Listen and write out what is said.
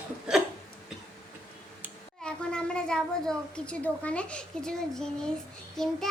এখন আমরা যাব কিছু দোকানে কিছু জিনিস কিনতে।